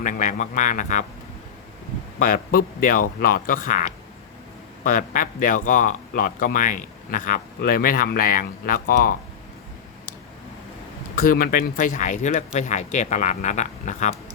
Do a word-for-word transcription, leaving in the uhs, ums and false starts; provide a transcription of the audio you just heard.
แรงๆมากๆนะครับ เปิดปุ๊บเดียวหลอดก็ขาด เปิดแป๊บเดียวก็หลอดก็ไหม้นะครับ เลยไม่ทำแรงแล้วก็ คือมันเป็นไฟฉายที่เรียกไฟฉายเกรดตลาดนัดอะนะครับ